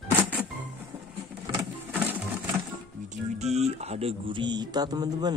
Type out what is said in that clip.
Widih, widih, ada gurita teman-teman.